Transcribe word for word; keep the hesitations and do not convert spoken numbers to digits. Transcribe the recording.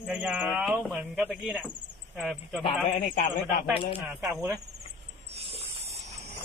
ยาวๆเหมือนกับตะกี้เนี่ยเออจนมัน กาบเลยอันนี้กาบเลยกาบหูเลย อ่ากาบหูเลย